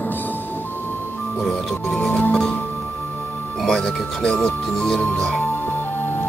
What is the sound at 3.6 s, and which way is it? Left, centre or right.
Speech, centre.